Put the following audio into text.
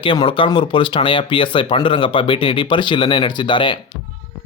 Molakalmuru police ಠಾಣೆಯ PSI Pandurangappa ಭೇಟಿ ನೀಡಿ ಪರಿಶೀಲನೆ ನಡೆಸಿದ್ದಾರೆ.